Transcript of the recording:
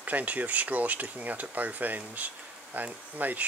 Plenty of straw sticking out at both ends, and made